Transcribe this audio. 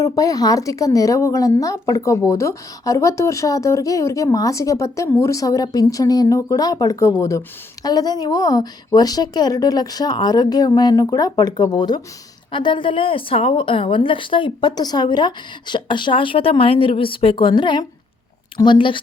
ರೂಪಾಯಿ ಆರ್ಥಿಕ ನೆರವುಗಳನ್ನು ಪಡ್ಕೋಬೋದು. 60 ವರ್ಷ ಆದವ್ರಿಗೆ ಇವರಿಗೆ ಮಾಸಿಕ ಭತ್ಯೆ 3,000 ಪಿಂಚಣಿಯನ್ನು ಕೂಡ ಪಡ್ಕೋಬೋದು. ಅಲ್ಲದೆ ನೀವು ವರ್ಷಕ್ಕೆ 2 ಲಕ್ಷ ಆರೋಗ್ಯ ವಿಮೆಯನ್ನು ಕೂಡ ಪಡ್ಕೋಬೋದು. ಅದಲ್ಲದೆ 1,20,000 ಶಾಶ್ವತ ಮನೆ ನಿರ್ಮಿಸಬೇಕು ಅಂದರೆ 1 ಲಕ್ಷ.